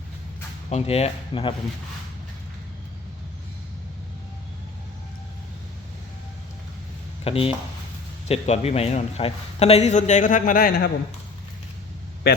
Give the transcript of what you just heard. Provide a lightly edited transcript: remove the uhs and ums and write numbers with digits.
ของแท้นะครับผม คันนี้ เสร็จก่อนปีใหม่แน่นอนขายท่านใดที่สนใจก็ทักมาได้นะครับผม